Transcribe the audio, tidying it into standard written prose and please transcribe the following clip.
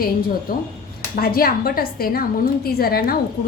Change होतो. भाजी आंबट असते ना, म्हणून ती जरा ना उकडून.